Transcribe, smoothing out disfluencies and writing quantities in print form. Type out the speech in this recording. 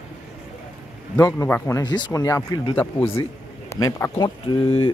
Donk nou pa konnen, jis kounye a anpil dout ap poze. Men pa kont.